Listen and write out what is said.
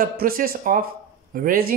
The process of raising.